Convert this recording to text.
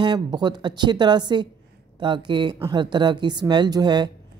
है बहुत अच्छी तरह से, ताकि हर तरह की स्मेल जो है।